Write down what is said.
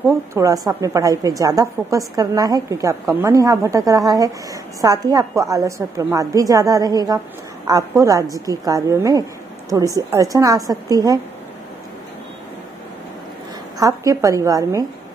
थोड़ा सा अपने पढ़ाई पे ज़्यादा फोकस करना है क्योंकि आपका मन यहाँ भटक रहा है। साथ ही आपको आलस और प्रमाद भी ज़्यादा रहेगा। आपको राज्य के कार्यों में थोड़ी सी अड़चन आ सकती है। आपके परिवार में